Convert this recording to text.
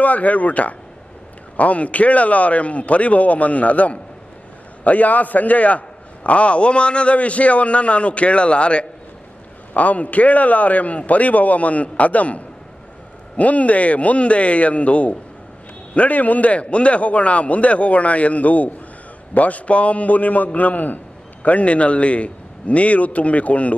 ಹೇಳ್ಬಿಟ್ಟ. ಆಂ ಕೇಳಲಾರೆಂ ಪರಿಭವಮನ್ನದಂ. ಅಯ್ಯ ಸಂಜಯ, ಆ ಅವಮಾನದ ವಿಷಯವನ್ನು ನಾನು ಕೇಳಲಾರೆ. ಆಂ ಕೇಳಲಾರೆಂ ಪರಿಭವಮನ್ ಅದಂ, ಮುಂದೆ ಮುಂದೆ ಎಂದು, ನಡಿ ಮುಂದೆ ಮುಂದೆ ಹೋಗೋಣ ಮುಂದೆ ಹೋಗೋಣ ಎಂದು ಬಾಷ್ಪಾಂಬು ನಿಮಗ್ನಂ, ಕಣ್ಣಿನಲ್ಲಿ ನೀರು ತುಂಬಿಕೊಂಡು.